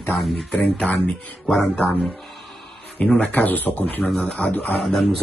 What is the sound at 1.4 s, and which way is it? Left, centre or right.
Speech, centre.